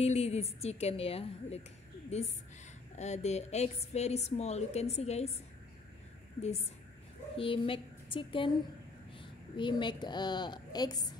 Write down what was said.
Really, this chicken, yeah. Look, this the eggs very small. You can see, guys. This he make chicken, we make eggs.